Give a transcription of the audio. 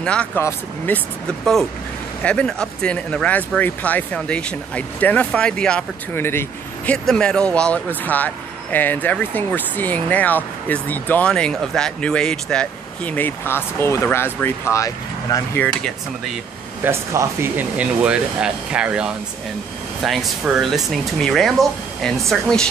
Knockoffs missed the boat. Eben Upton and the Raspberry Pi Foundation identified the opportunity, hit the metal while it was hot, and everything we're seeing now is the dawning of that new age that he made possible with the Raspberry Pi. And I'm here to get some of the best coffee in Inwood at Carry-Ons. And thanks for listening to me ramble, and certainly